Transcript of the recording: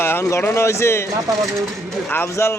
এখন ঘটনা হয়েছে আফজাল।